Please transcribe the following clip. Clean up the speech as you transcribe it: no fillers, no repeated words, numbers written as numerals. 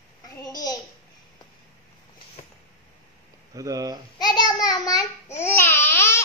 Andi. Dadah. Dadah, Mama. Le.